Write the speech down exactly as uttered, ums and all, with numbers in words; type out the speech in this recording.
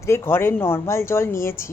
ঘরের নর্মাল জল নিয়েছি।